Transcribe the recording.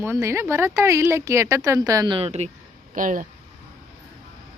ಮುಂದೆ ಏನೋ ಬರತ್ತಾಳ ಇಲ್ಲ ಕೇಟತ್ತಂತ ನೋಡ್ರಿ ಕಳ್ಳ.